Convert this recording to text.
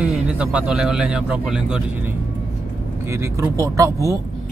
Ini tempat oleh-olehnya Probolinggo di sini. Kiri kerupuk tok, Bu.